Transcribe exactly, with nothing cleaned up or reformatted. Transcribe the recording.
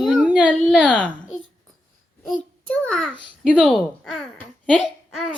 കുഞ്ഞല്ല. ഇതോ? ഏ?